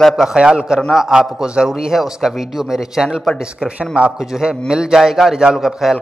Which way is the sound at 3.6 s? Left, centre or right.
Centre.